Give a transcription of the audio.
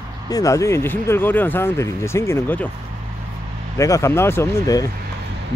나중에 이제 힘들고 어려운 상황들이 이제 생기는 거죠. 내가 감당할 수 없는데.